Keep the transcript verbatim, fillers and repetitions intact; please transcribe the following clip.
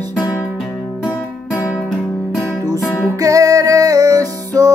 Tus mujeres son.